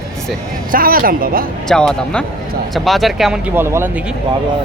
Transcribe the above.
চাওয়া দাম বাবা। চাওয়া দাম না? আচ্ছা, বাজার কেমন কি বলো, বলেন দেখি।